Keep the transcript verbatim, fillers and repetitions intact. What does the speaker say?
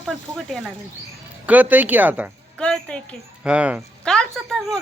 पण फुकट येणार आहे. कळतंय की आता. कळतंय की. हा. कालचं तर.